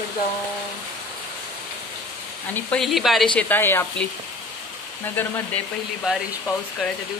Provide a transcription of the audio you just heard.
जाऊन. आणि पहिली बारिश येत आहे आपली नगरमध्ये, पहिली बारिश पाऊस कळ्याच्या दिवस.